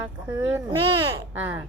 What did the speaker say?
ขึ้น แม่ อ่า